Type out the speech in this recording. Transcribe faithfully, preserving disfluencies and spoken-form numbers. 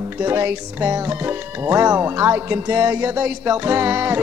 Do they spell? Well, I can tell you they spell Patty.